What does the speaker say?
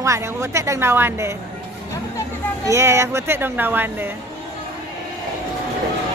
One, we'll take down that one there. Yeah, we'll take down that one there.